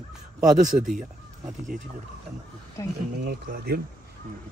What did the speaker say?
അപ്പോൾ അത് ശ്രദ്ധിക്കുക. ആദ്യം ചേച്ചി കൊടുക്കാം, പെണ്ണുങ്ങൾക്ക് ആദ്യം.